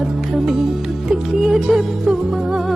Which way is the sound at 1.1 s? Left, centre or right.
Centre.